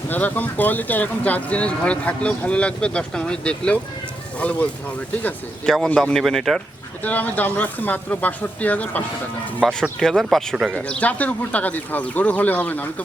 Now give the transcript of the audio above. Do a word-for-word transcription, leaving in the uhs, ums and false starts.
এরকম কোয়ালিটি, এরকম জাত জিনিস ঘরে থাকলেও ভালো লাগবে, দশটা মানুষ দেখলেও ভালো বলতে হবে, ঠিক আছে? কেমন দাম নেবেন এটার? এটার আমি দাম রাখছি মাত্র বাষট্টি হাজার পাঁচশো টাকা। বাষট্টি হাজার পাঁচশো টাকা। ঠিক আছে, জাতের উপর টাকা দিতে হবে, গরু হলে হবে না। আমি তো।